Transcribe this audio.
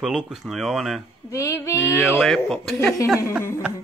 Je ukusno, Jovane? Bibi! Je lepo.